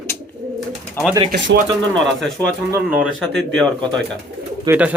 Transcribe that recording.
আমাদের একটা সোয়াচন্দন নর আছে, সোয়াচন্দন নরের সাথে দেওয়ার কথা এটা। তো এটার।